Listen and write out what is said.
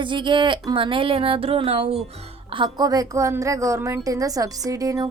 ಮನೇಲಿ ಏನಾದರೂ ನಾವು ಹಾಕ್ಕೋಬೇಕು ಅಂದರೆ ಗೌರ್ಮೆಂಟಿಂದ ಸಬ್ಸಿಡಿನೂ.